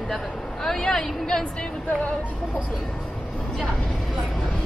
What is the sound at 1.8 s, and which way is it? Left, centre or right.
Music, left.